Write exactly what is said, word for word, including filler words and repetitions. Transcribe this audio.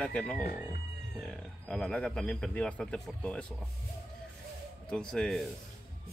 Que no, eh, a la larga también perdí bastante por todo eso, ¿va? Entonces.